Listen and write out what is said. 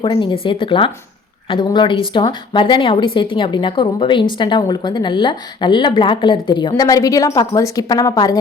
கூட நீங்கள் சேர்த்துக்கலாம், அது உங்களோட இஷ்டம். மருதாணி அப்படி சேர்த்திங்க அப்படின்னாக்கா ரொம்பவே இன்ஸ்டண்ட்டாக உங்களுக்கு வந்து நல்ல நல்ல பிளாக் கலர் தெரியும். இந்த மாதிரி வீடியோலாம் பார்க்கும்போது ஸ்கிப் பண்ணாமல் பாருங்கள்.